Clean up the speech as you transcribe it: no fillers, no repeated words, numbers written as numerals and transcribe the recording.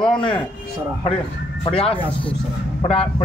ने प्रयास।